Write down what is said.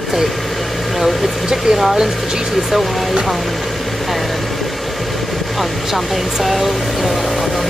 You know, it's particularly in Ireland, the duty is so high on champagne style, you know, on